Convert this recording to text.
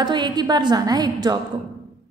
तो एक ही बार जाना है एक जॉब को।